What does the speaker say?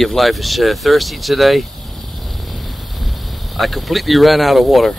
Of Life is thirsty today. I completely ran out of water.